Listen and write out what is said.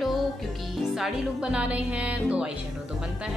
क्योंकि साड़ी लुक बना रहे हैं तो आई शेडो तो बनता है।